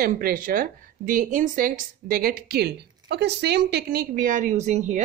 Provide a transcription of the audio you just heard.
Temperature, the insects, they get killed. Okay, same technique we are using here.